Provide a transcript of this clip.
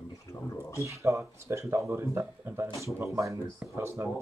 Ich Special Download in deinem Zug noch meinen Personal.